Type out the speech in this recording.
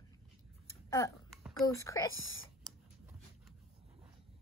Up goes Chris.